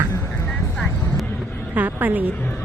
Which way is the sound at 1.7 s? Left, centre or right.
Right.